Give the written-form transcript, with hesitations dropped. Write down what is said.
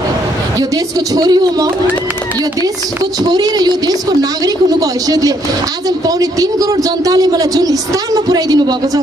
यो देशको छोरी हो म, यो देशको छोरी र यो देशको नागरिक हुनुको हैसियतले आज 2.75 करोड जनताले मलाई जुन स्थानमा पुर्याइदिनु भएको छ।